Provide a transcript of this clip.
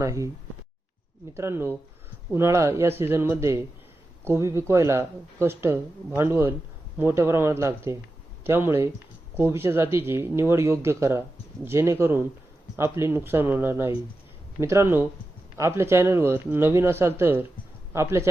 नाही. मित्रांनो, उन्हाळा या सीझनमध्ये कोबी पिकवायला कष्ट, भांडवल मोठ्या प्रमाणात लागते. त्यामुळे कोबीच्या जातीची निवड योग्य करा, जेणेकरून आपले नुकसान होणार नाही. मित्रांनो, आपल्या चॅनलवर नवीन असाल तर आपल्या.